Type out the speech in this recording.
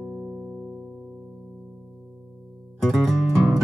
(no speech)